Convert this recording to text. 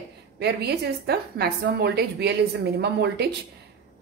Where VH is the maximum voltage, VL is the minimum voltage.